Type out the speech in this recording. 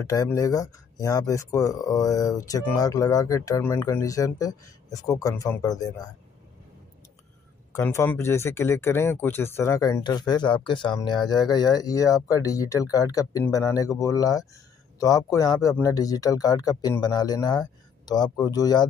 Time लेगा। यहाँ पे इसको चेक मार्क लगा के term and condition पे इसको कंफर्म कर देना है। कंफर्म पे जैसे क्लिक करेंगे कुछ इस तरह का इंटरफेस आपके सामने आ जाएगा। या ये आपका डिजिटल कार्ड का पिन बनाने को बोल रहा है, तो आपको यहाँ पे अपना डिजिटल कार्ड का पिन बना लेना है। तो आपको जो याद।